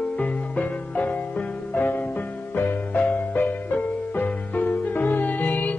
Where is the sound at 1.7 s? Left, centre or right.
Left.